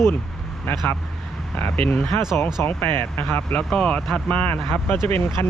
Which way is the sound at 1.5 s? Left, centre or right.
Left.